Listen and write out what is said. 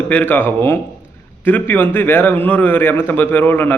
பேருக்காகவும் திருப்பி வந்து வேறு இன்னொரு ஒரு 250 பேரோ இல்லை.